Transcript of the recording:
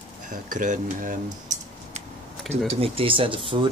Kruiden to make taste at the food.